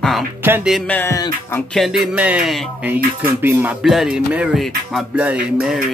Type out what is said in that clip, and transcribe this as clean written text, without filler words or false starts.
I'm Candyman, I'm Candyman, and you can be my Bloody Mary, my Bloody Mary.